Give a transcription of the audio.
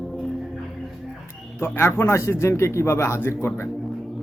তো এখন আসি জিনকে কিভাবে হাজির করবেন।